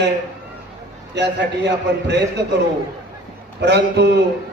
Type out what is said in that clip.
त्यासाठी आपण प्रयत्न करू, परंतु.